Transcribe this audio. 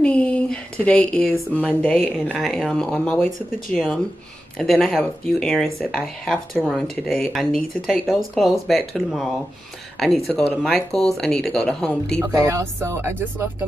Morning. Today is Monday and I am on my way to the gym. And then I have a few errands that I have to run today. I need to take those clothes back to the mall. I need to go to Michael's. I need to go to Home Depot. Okay, y'all, so I just left the